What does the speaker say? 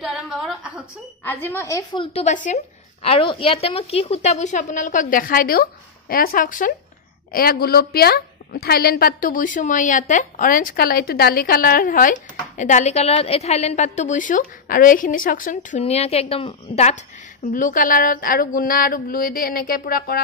আৰম্ভ কৰোঁ, আহকচোন। আজি মই এই ফুলটো বাচিম আৰু ইয়াতে মই কি সূতা বৈছোঁ আপোনালোকক দেখাই দিওঁ। এয়া চাওকচোন, এয়া গুলপীয়া থাইলেণ্ড পাতটো বৈছোঁ মই ইয়াতে। অৰেঞ্জ কালাৰ, এইটো ডালি কালাৰ হয়। এই ডালি কালাৰত এই থাইলেণ্ড পাতটো বৈছোঁ। আৰু এইখিনি চাওকচোন, ধুনীয়াকৈ একদম ডাঠ ব্লু কালাৰত আৰু গুণা আৰু ব্লুৱেদি এনেকৈ পূৰা কৰা।